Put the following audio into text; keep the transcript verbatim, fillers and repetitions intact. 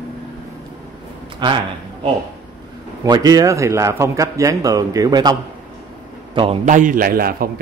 À, ồ, ngoài kia thì là phong cách dán tường kiểu bê tông, còn đây lại là phong.